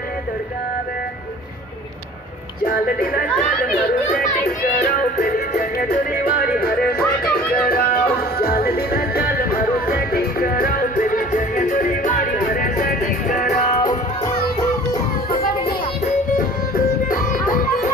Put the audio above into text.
ધડકાવે. ચાલ લીલા ચાલ, મારું સેટિંગ કરાવ, પેલી ચણિયા ચોલી વાળી હારે સેટિંગ કરાવ. ચાલ લીલા ચાલ, મારું સેટિંગ કરાવ, પેલી ચણિયા ચોલી વાળી હારે સેટિંગ કરાવ.